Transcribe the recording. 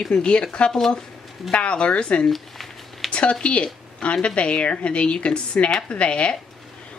You can get a couple of dollars and tuck it under there, and then you can snap that.